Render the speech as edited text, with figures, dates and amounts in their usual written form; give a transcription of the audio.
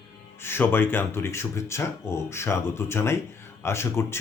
সবাইকে আন্তরিক শুভেচ্ছা ও স্বাগত জানাই। আশা করছি।